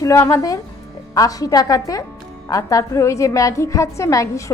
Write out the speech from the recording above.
আমাদের 80 টাকাতে। আর তারপরে ওই যে ম্যাগি খাচ্ছে, ম্যাগি।